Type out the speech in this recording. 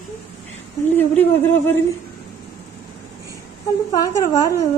பல்லு எப்படி பார்க்குறா பாருங்க. பல்லு பார்க்குற பார்வை.